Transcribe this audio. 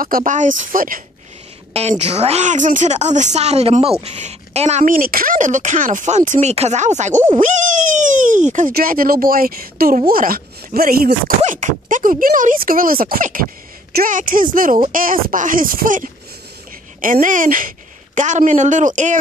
By his foot and drags him to the other side of the moat. And I mean, it kind of looked kind of fun to me because I was like, ooh, wee, because he dragged the little boy through the water. But he was quick. That, you know, these gorillas are quick. Dragged his little ass by his foot and then got him in a little area.